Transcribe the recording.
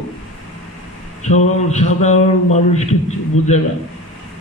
সরল সাধারণ মানুষ কিছু বুঝে না।